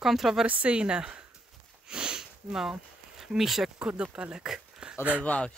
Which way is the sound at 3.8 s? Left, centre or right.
Right.